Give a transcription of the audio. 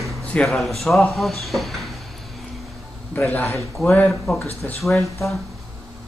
Cierra los ojos, relaja el cuerpo que usted suelta.